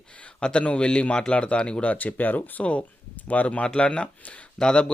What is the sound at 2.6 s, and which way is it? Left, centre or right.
Speech, left.